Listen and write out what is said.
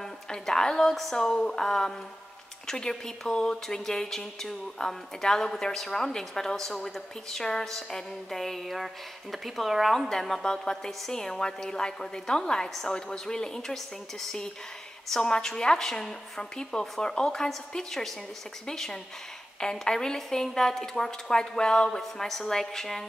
a dialogue, so trigger people to engage into a dialogue with their surroundings, but also with the pictures and the people around them about what they see and what they like or they don't like. So it was really interesting to see so much reaction from people for all kinds of pictures in this exhibition. And I really think that it worked quite well with my selection.